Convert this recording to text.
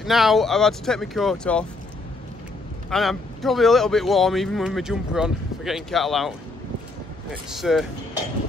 Now I've had to take my coat off and I'm probably a little bit warm even with my jumper on for getting cattle out. It's